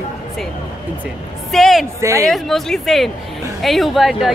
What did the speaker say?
Sane. Insane. Sane. Sane. My name is mostly Sane. Anywho, but